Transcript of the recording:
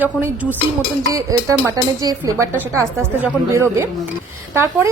যখন এই জুসি মতন যে এটা মাটনের যে ফ্লেভারটা সেটা আস্তে আস্তে যখন বেরোবে, তারপরে।